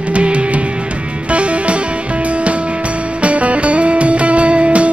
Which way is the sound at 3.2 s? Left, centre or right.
Right.